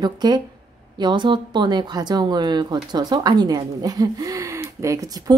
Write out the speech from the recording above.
이렇게 6번의 과정을 거쳐서, 아니네, 아니네. 네, 그치.